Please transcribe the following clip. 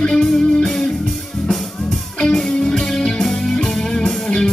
(no speech)